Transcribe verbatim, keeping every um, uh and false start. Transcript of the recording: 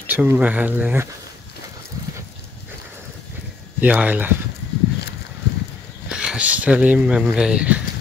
Bütün məhəlləyə yayılıb. Xəstəliyin mənbəyi.